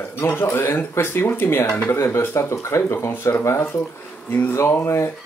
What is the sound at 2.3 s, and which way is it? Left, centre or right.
Speech, left.